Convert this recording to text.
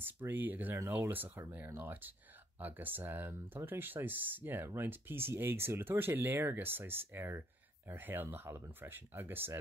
Spraoi agus ar an eolas a chuir mé ar an áit agus tá mé tar éis saghas, yeah, roinnt píosaí éagsúla. Tabharfaidh sé léargas saghas ar shaol na hAlban freisin agus.